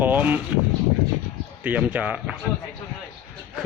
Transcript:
ร้อม เตรียมจะ